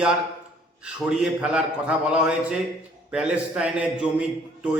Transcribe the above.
সরিয়ে ফেলার কথা বলা হয়েছে। প্যালেস্তাইনের জমি।